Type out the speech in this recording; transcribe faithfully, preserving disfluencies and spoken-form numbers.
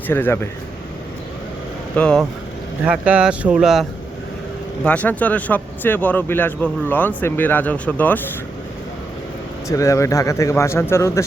ছেড়ে যাবে। তো ঢাকা শৌলা ভাসানচরের সবচেয়ে বড় বিলাসবহুল লঞ্চ এমভি রাজহংস দশ ছেড়ে যাবে ঢাকা থেকে ভাসানচরের উদ্দেশ্যে।